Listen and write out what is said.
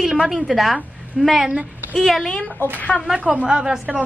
Filmade inte det, men Elin och Hanna kom och överraskade oss.